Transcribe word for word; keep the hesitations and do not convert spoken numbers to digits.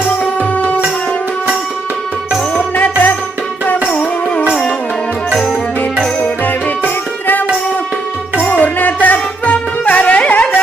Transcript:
పూర్ణతత్వము కూడి చూడ విచిత్రము, పూర్ణతత్వం వరయద.